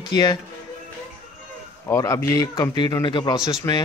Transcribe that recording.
किया है और अब ये कंप्लीट होने के प्रोसेस में है।